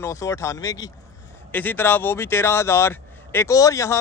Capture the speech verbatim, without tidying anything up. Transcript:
नौ सौ अठानवे की। इसी तरह वो भी तेरह हज़ार। एक और यहाँ।